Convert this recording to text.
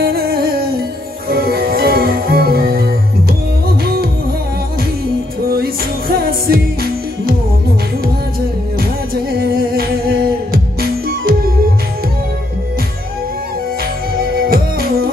বহু হাঁহি থৈছো সাঁচি মনৰ মাজে মাজে।